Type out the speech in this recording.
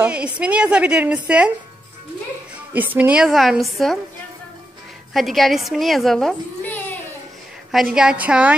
İsmini yazabilir misin? Ne? İsmini yazar mısın? Hadi gel ismini yazalım. Ne? Hadi gel Çağan.